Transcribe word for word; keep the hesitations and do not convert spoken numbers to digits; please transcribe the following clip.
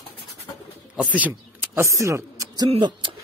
السيشم السيلر تما.